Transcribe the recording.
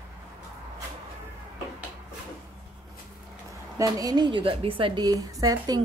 Dan ini juga bisa di setting.